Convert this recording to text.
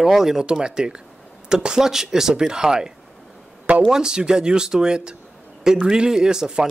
All in automatic, the clutch is a bit high, but once you get used to it, it really is a fun